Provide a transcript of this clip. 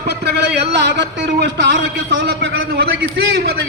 ಆಸ್ಪತ್ರೆಗಳ ಎಲ್ಲ ಅಗತ್ಯ ಇರುವಷ್ಟು ಆರೋಗ್ಯ ಸೌಲಭ್ಯಗಳನ್ನು ಒದಗಿಸಿ.